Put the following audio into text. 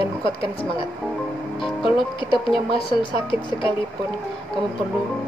Dan kuatkan semangat. Kalau kita punya muscle sakit sekalipun, kamu perlu.